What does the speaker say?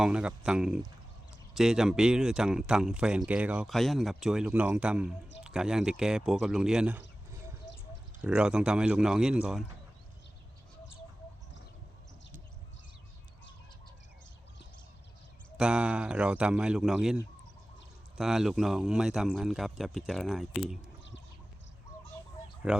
องนะครับทาง เจจำปีหรือทางแฟนแกก็ขยันกับช่วยลูกน้องทำก็อย่างที่แกพูดกับลุงเดียนนะ เราต้องทำให้ลูกน้องเห็นก่อน ถ้าเราทำให้ลูกน้องเห็น ถ้าลูกน้องไม่ทำงานครับจะพิจารณาอีกที เรา